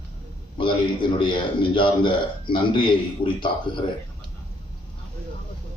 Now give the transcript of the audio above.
முதலில் என்னுடைய நெஞ்சார்ந்த நன்றியை உரித்தாக்குகிறேன்.